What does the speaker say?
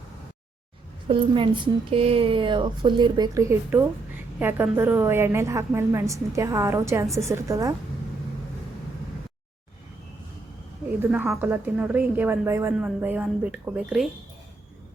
Full ಮೆಣಸಿನ್ಕಾಯಿ full ಇರ್ಬೇಕು ರೀ ಹಿಟ್ಟು, ಯಾಕಂದ್ರೆ ಎಣ್ಣೆಲಿ ಹಾಕ್ಮೇಲೆ ಮೆಣಸಿನ್ಕಾಯಿ ಹಾರೋ ಚಾನ್ಸಸ್ ಇರ್ತದೆ. ಇದನ್ನು ಹಾಕೊಲತ್ತೀನಿ ನೋಡ್ರಿ. ಹಿಂಗೆ one by one, one by one ಬಿಟ್ಕೋಬೇಕ್ರಿ.